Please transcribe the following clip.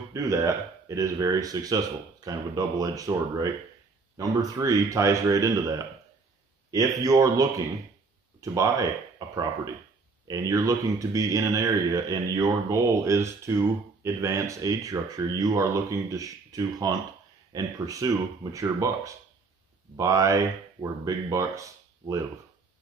Do that, it is very successful. It's kind of a double-edged sword, right? Number three ties right into that. If you're looking to buy a property and you're looking to be in an area and your goal is to advance age structure, you are looking to hunt and pursue mature bucks. Buy where big bucks live.